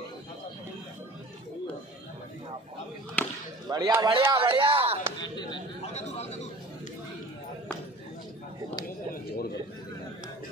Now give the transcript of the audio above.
बढ़िया बढ़िया बढ़िया।